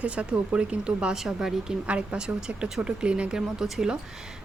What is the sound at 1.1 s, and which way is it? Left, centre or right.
Speech, centre.